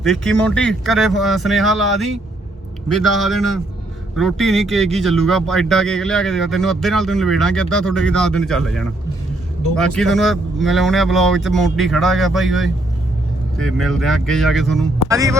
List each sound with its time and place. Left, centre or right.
0.0 s a man's voice: centre